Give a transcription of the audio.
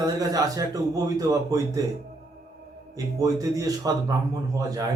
তাদের কাছে আছে একটা উপবীত বা পৈতে। এই পৈতে দিয়ে সৎ ব্রাহ্মণ হওয়া যায়।